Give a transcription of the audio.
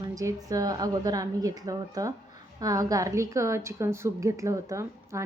म्हणजेच अगोदर आम्ही घेतलं होतं garlic chicken soup घेतलं होतं.